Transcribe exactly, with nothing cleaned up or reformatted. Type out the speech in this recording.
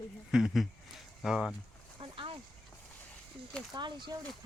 હા. અને આ ઈ કે કાળી શેવડી.